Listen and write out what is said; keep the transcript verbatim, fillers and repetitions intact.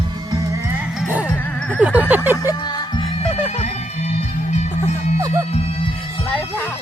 ไล่ภาพ